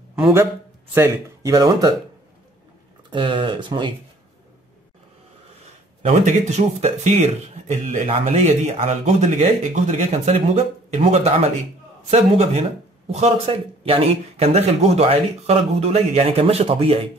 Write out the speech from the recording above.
موجب سالب. يبقى لو انت اسمه إيه، لو انت جيت تشوف تأثير العملية دي على الجهد اللي جاي، الجهد اللي جاي كان سالب موجب، الموجب ده عمل إيه؟ ساب موجب هنا وخرج سالب. يعني إيه؟ كان داخل جهده عالي خرج جهده قليل، يعني كان ماشي طبيعي.